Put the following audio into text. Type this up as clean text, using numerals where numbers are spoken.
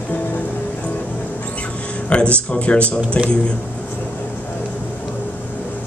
All right, this is called Carousel. Thank you again.